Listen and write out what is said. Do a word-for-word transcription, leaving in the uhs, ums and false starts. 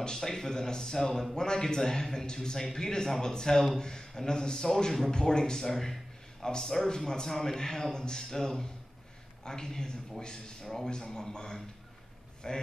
Much safer than a cell, and when I get to heaven, to Saint Peter's I will tell another soldier reporting, sir. I've served my time in hell, and still I can hear their voices. They're always on my mind.